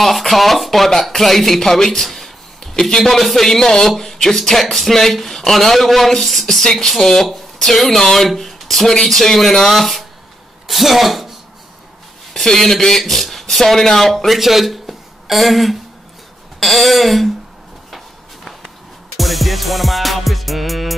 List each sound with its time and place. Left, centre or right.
0.0 s speech: centre
12.4 s speech: centre
17.9 s walk: centre
19.1 s music: centre